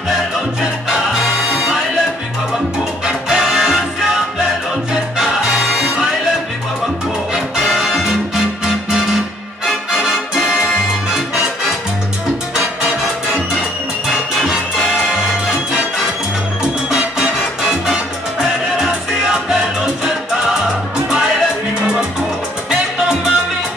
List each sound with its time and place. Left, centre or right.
0.8 s music: centre
3.1 s music: centre
5.1 s salsa music: centre
7.3 s music: centre
12.5 s music: centre
18.4 s music: centre
22.7 s music: centre